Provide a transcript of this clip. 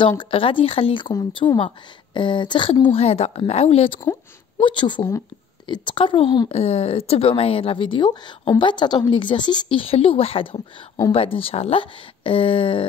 Donc غادي نخلي لكم نتوما تخدموا هذا مع ولادكم وتشوفوهم، تقروهم، تبعوا معايا la vidéo ومن بعد تعطوهم l'exercice يحلوه وحدهم، ومن بعد ان شاء الله.